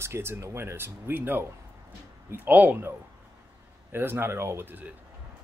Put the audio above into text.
Skids in the winters. We know, we all know, that that's not at all what this is.